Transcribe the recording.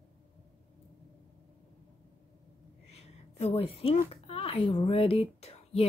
So I think I read it. Yeah,